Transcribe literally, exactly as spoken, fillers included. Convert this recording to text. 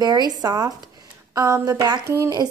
Very soft. Um, the backing is